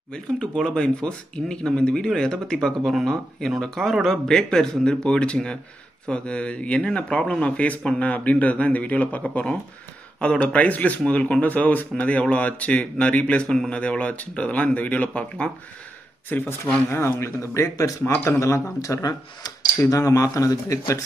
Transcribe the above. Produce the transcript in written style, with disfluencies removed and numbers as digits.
Welcome to Bhola Bhai Infos. இன்றைக்கி நம்ம இந்த வீடியோவில் எதை பற்றி பார்க்க போகிறோம்னா, என்னோடய காரோட பிரேக் பேட்ஸ் வந்து போயிடுச்சுங்க. ஸோ அது என்னென்ன ப்ராப்ளம் நான் ஃபேஸ் பண்ணேன் அப்படின்றது தான் இந்த வீடியோவில் பார்க்க போகிறோம். அதோட ப்ரைஸ் லிஸ்ட் முதல் கொண்டு சர்வீஸ் பண்ணது எவ்வளோ ஆச்சு, நான் ரீப்ளேஸ்மெண்ட் பண்ணது எவ்வளோ ஆச்சுன்றதெல்லாம் இந்த வீடியோவில் பார்க்கலாம். சரி, ஃபஸ்ட் வாங்க நான் உங்களுக்கு இந்த பிரேக் பேட்ஸ் மாற்றினதெல்லாம் காமிச்சிட்றேன். ஸோ இதாங்க மாற்றினது பிரேக் பேட்ஸ்.